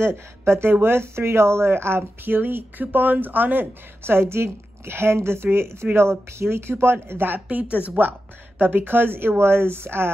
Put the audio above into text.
But there were $3 Peely coupons on it, so I did hand the $3 Peely coupon. That beeped as well, but because it was